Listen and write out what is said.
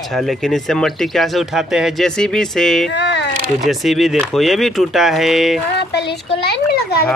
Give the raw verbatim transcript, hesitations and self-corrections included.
अच्छा, लेकिन इससे मट्टी क्या से उठाते हैं? जेसीबी से। हाँ। तो जेसीबी देखो ये भी टूटा है। हाँ, पहले इसको लाइन में लगा।